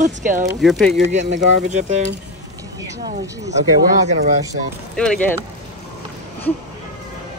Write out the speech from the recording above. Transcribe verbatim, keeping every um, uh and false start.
Let's go. You're pick, you're getting the garbage up there? Oh, jeez. Okay, we're not gonna rush that. Do it again.